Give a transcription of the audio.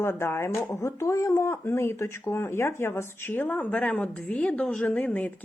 Складаємо, готуємо ниточку, як я вас вчила, беремо дві довжини нитки.